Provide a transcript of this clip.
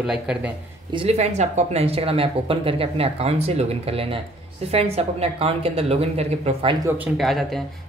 Like कर दें। इसलिए फ्रेंड्स आपको अपना Instagram app open करके अपने अकाउंट से लॉगिन कर लेना है। तो फ्रेंड्स आप अपने अकाउंट के अंदर लॉगिन करके प्रोफाइल के ऑप्शन पे आ जाते हैं।